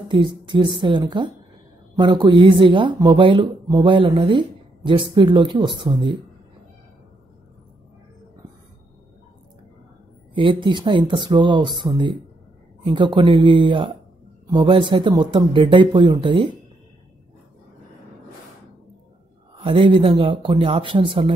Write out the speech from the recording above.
తీస్తే కనుక మనకు ఈజీగా మొబైల్ అన్నది జెట్ స్పీడ్లోకి వస్తుంది. ఏది తీసినా ఇంత స్లోగా వస్తుంది. ఇంకా కొన్ని మొబైల్స్ అయితే మొత్తం డెడ్ అయిపోయి ఉంటుంది. అదేవిధంగా కొన్ని ఆప్షన్స్ అన్నవి.